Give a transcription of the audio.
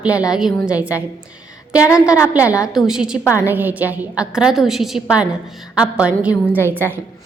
आपल्याला घेऊन जायचं आहे. त्यानंतर आपल्याला तुळशीची पानं घ्यायची आहे. 11 तुळशीची पानं आपण घेऊन जायचं आहे.